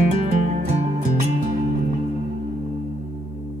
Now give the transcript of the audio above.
(no speech)